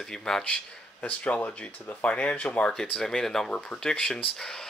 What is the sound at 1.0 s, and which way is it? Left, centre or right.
Speech, left.